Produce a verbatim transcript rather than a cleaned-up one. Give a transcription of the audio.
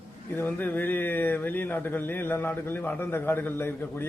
இது வந்து வெளி வெளிநாடுகள்லையும் எல்லா நாடுகள்லையும் அடர்ந்த காடுகளில் இருக்கக்கூடிய.